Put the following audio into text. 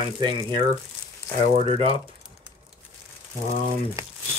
One thing here I ordered up.